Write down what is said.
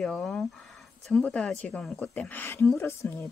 전부 다 지금 꽃대 많이 물었습니다.